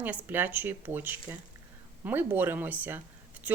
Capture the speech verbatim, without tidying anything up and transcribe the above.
Сплячої почки. Ми боремося.